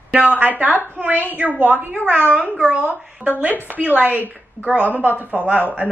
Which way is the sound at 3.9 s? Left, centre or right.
Right.